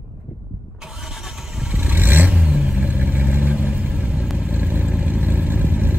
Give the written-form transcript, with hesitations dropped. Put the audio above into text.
(no speech)